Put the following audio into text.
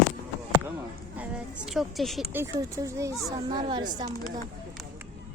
Değil mi? Evet, çok çeşitli kültürde insanlar var İstanbul'da.